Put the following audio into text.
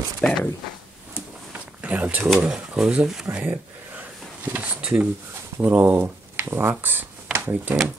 Battery. Now to close it, I have these two little locks right there.